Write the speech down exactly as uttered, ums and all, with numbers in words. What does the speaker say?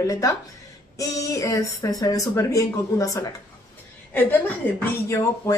Violeta y este se ve súper bien con una sola capa. En temas de brillo, pues.